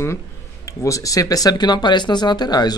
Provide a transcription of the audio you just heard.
Você percebe que não aparece nas laterais.